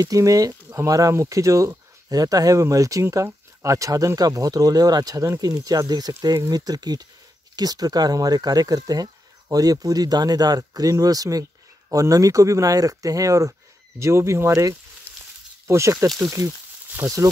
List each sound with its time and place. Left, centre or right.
0.0 s speech: right
15.1 s a sound: left
15.6 s speech: right
17.0 s speech: right